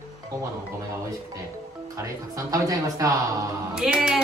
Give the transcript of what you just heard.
ここのお米が美味しくてカレーたくさん食べちゃいました。イエ。